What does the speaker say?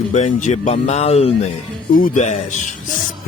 Będzie banalny. Uderz.